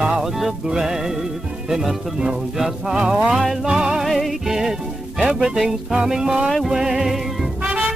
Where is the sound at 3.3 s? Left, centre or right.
Centre.